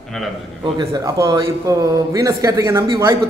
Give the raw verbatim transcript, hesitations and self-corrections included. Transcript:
நல்லா இருந்ததுங்க. Okay sir, அப்போ இப்போ வீனஸ் கேட்டரிங்கை நம்பி வாய்ப்பு.